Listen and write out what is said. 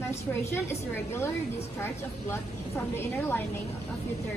Menstruation is a regular discharge of blood from the inner lining of uterus.